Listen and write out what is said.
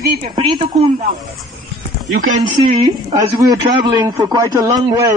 Двипе, Приту Кунда. You can see, as we are traveling for quite a long way,